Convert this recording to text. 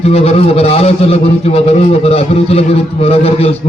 ఒకరు, ఒకరి ఆలోచనల గురించి ఒకరు, ఒకరి అభిరుచుల గురించి మరొకరు తెలుసుకుంటారు.